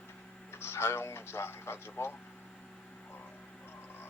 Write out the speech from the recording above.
사용자 해가지고.